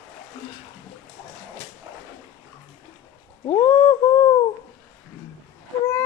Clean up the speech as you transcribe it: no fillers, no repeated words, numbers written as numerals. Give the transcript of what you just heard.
Woohoo!